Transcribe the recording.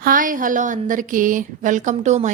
Hi hello అందరికీ, welcome to my